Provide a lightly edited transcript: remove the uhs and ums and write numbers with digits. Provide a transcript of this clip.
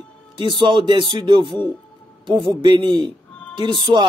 Qu'il soit au-dessus de vous pour vous bénir. Qu'il soit